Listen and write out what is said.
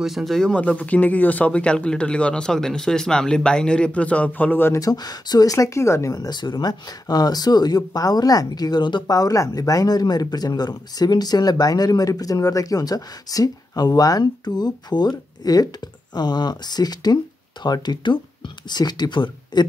Question छ यो, मतलब किनकि यो सबै क्यालकुलेटरले गर्न सक्दैन। सो यसमा हामीले binary approach follow गर्नेछौँ। सो यसलाई के गर्ने भन्दा सुरुमा सो यो पावरलाई हामी के गरौँ त, पावरलाई हामीले बाइनरीमा रिप्रेजेन्ट गरौँ। 77लाई बाइनरीमा रिप्रेजेन्ट गर्दा के हुन्छ, सी 1 2 4 8 16 32 64।